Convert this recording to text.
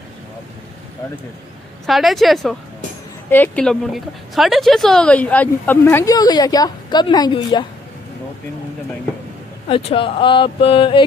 650। 650 1 kilo मुर्गी का 650 हो गई आज। अब महंगी हो गई है क्या? कब महंगी हुई है? 2-3 दिन से महंगी हो गई। अच्छा, आप एक।